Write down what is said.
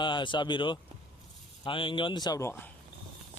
சாபிரோ அவன் இங்கே வந்து சாப்பிடுவான்.